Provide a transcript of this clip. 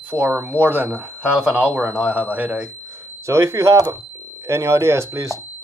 For more than half an hour and I have a headache. So if you have any ideas, please.